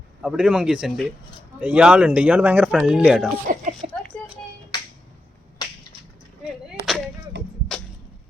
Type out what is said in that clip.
അവിടെ ഒരു മങ്കീസ് ഉണ്ട്, ഇയാളുണ്ട്. ഇയാൾ ഭയങ്കര ഫ്രണ്ട്ലി ആട്ടോ.